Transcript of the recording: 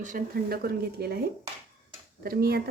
मिश्रण थंड करून घेतलेलं आहे. तर मी आता